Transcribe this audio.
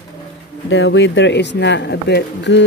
The weather is not a bit good.